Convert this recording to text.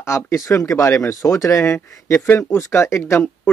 आप इस फिल्म के बारे में सोच रहे हैं, ये फिल्म उसका एकदम।